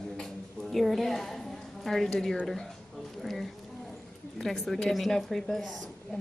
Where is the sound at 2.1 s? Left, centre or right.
Centre.